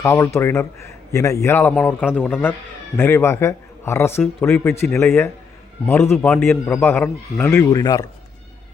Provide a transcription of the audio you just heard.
காவல்துறையினர் என ஏராளமானோர் கலந்து கொண்டனர். நிறைவாக அரசு தொழிற்பயிற்சி நிலைய மருது பாண்டியன் பிரபாகரன் நன்றி கூறினார்.